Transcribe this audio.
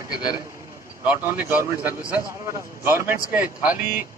के दे रहे हैं। Not only government services, governments के खाली।